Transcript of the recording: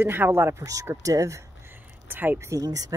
Didn't have a lot of prescriptive type things, but